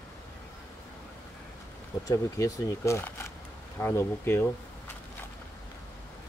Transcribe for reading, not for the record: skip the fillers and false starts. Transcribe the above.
어차피 개수니까 다 넣어볼게요.